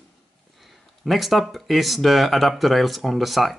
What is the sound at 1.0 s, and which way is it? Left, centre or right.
Speech, centre.